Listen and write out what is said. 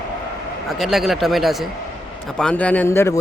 આ કેટલા કેટલા ટમેટા છે? આ પાંદડાની અંદર.